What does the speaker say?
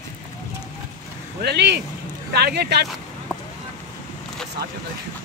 बोली टारगेट।